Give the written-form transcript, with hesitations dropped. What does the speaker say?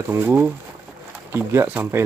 Tunggu 3 sampai